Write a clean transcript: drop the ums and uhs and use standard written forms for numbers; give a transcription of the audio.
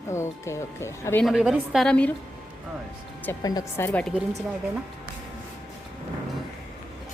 Okay, అవేనా వివరిస్తారా మీరు? చెప్పండి ఒకసారి వాటి గురించి ఏదైనా.